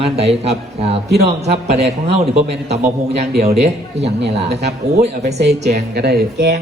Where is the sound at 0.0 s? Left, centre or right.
Right.